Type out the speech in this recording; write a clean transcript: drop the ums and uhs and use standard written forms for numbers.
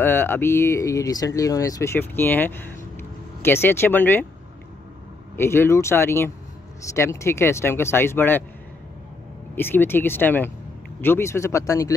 अभी ये रिसेंटली इन्होंने इस पर शिफ्ट किए हैं। कैसे अच्छे बन रहे हैं, एरियल रूट्स आ रही हैं, स्टेम थिक है, स्टेम का साइज़ बड़ा है, इसकी भी थिक स्टेम है। जो भी इसमें से पत्ता निकले।